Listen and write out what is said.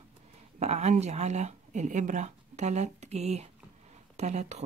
بقى عندي على الإبرة تلات غرز.